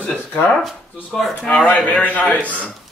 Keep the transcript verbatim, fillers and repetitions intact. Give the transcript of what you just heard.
Is it scarf? It's a scarf. All right, very nice.